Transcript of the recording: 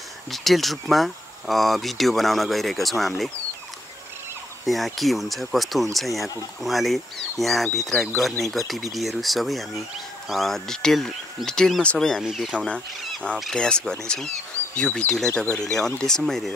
Detail रूपमा video बनाउन गइरहेका छौँ हामीले। यहाँ के हुन्छ, कस्तो हुन्छ, यहाँको उहाँले यहाँभित्र गर्ने गतिविधिहरू सबै हामी डिटेलमा सबै हामी देखाउन प्रयास गर्नेछौँ। यो भिडियोलाई तपाईँहरूले अन्त्यसम्म हेरेर।